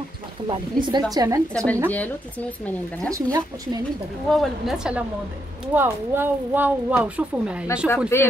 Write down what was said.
تبارك الله عليك. بالنسبة للثمن؟ الثمن ديالو 380 درهم. 380 درهم. واو البنات على موديل، واو واو واو واو. شوفوا معايا، شوفوا.